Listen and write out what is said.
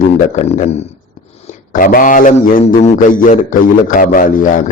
கண்டன். கபாலம் ஏந்தும் கையர், கையில காபாலியாக.